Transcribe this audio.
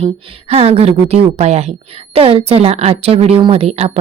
हा घरगुती उपाय आहे. तर चला आजच्या व्हिडिओमध्ये आपण.